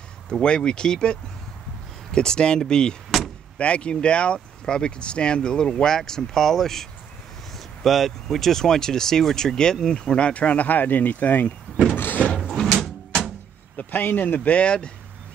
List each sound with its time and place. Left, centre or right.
0.3 s speech: left
2.1 s speech: left
12.4 s drawer open or close: centre
12.8 s a sound: centre
13.7 s speech: left
14.5 s speech: left